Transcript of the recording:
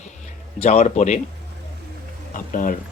যাওয়ার পরে আপনার।